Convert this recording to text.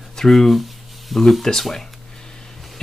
through the loop this way.